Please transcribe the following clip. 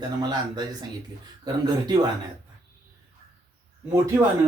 त्यांना मला अंदाजे सांगितले, कारण घरटी वाहन आहे. आता मोठी वाहनं.